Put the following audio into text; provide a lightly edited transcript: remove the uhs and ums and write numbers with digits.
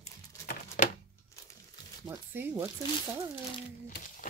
Let's see what's inside.